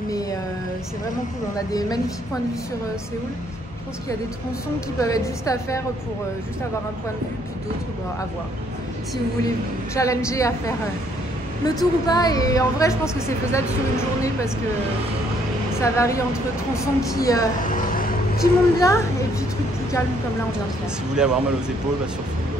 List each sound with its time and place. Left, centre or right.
1.7 s speech: centre
5.0 s speech: centre
9.9 s speech: centre
11.6 s speech: centre
15.8 s speech: centre
17.2 s speech: centre
17.6 s a sound: left
18.4 s speech: centre
21.1 s speech: centre